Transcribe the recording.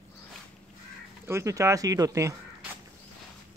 और इसमें 4 सीड होते हैं।